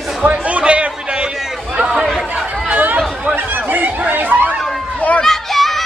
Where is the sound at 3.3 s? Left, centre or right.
Right.